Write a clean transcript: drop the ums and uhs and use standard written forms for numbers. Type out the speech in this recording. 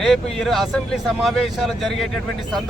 రేపు అసెంబ్లీ సమావేశాలు జరిగేటటువంటి.